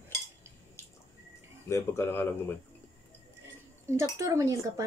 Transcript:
Na yung pagkalangalang naman. Sakto raman yung kapal.